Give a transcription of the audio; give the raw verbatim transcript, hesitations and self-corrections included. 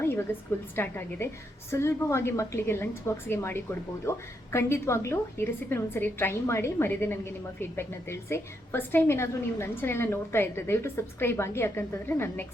ಇವಾಗ school start ಆಗಿದೆ. ಸುಲಭವಾಗಿ ಮಕ್ಕಳಿಗೆ ಲಂಚ್ ಬಾಕ್ಸ್ಗೆ ಮಾಡಿ ಕೊಡ್ಬೋದು. ಖಂಡಿತವಾಗ್ಲೂ ಈ ರೆಸಿಪಿನ ಒಂದ್ಸರಿ ಟ್ರೈ ಮಾಡಿ, ಮರೀದೆ ನನಗೆ ನಿಮ್ಮ ಫೀಡ್ಬ್ಯಾಕ್ನ ತಿಳಿಸಿ. ಫಸ್ಟ್ ಟೈಮ್ ಏನಾದರೂ ನೀವು ನನ್ನ ಚಾನೆಲ್ನ ನೋಡ್ತಾ ಇದ್ದರೆ ದಯವಿಟ್ಟು ಸಬ್ಸ್ಕ್ರೈಬ್ ಆಗಿ, ಯಾಕಂತಂದರೆ ನಾನು ನೆಕ್ಸ್ಟ್.